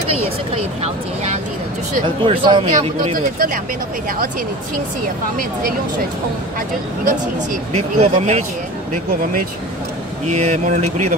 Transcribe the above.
这个也是可以调节压力的，就是如果量不够，这两边都可以调，而且你清洗也方便，直接用水冲，它就一个清洗，一个是调节。 Легко помыть, и можно регулировать.